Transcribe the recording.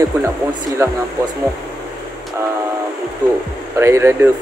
Aku nak kongsi lah dengan hampa semua untuk rider-rider.